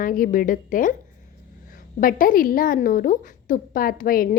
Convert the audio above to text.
ಬಿಡುತ್ತೆ. ಬಟರ್ ಇಲ್ಲ ಅನ್ನೋರು ತುಪ್ಪ ಅಥವಾ ಎಣ್ಣೆ.